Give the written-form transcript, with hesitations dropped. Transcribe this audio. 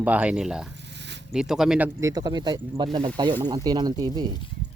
Bahay nila. Dito kami banda nagtayo ng antena ng TV.